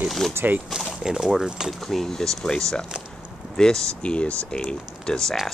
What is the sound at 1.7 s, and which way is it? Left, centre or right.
Speech, centre.